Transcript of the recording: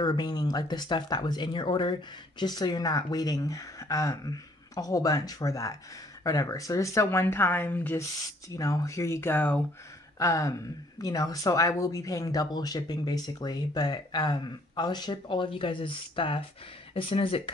Remaining, like the stuff that was in your order, just so you're not waiting a whole bunch for that or whatever. So just a one time, just, you know, here you go. You know, so I will be paying double shipping basically, but I'll ship all of you guys' stuff as soon as it